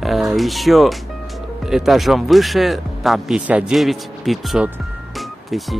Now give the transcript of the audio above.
Еще этажом выше, там 59 500 тысяч.